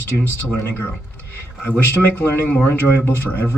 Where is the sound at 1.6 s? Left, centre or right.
Left.